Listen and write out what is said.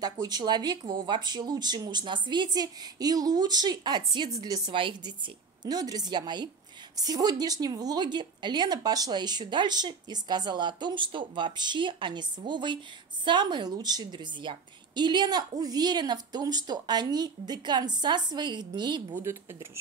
Такой человек, Вова вообще лучший муж на свете и лучший отец для своих детей. Но, друзья мои, в сегодняшнем влоге Лена пошла еще дальше и сказала о том, что вообще они с Вовой самые лучшие друзья. И Лена уверена в том, что они до конца своих дней будут дружить.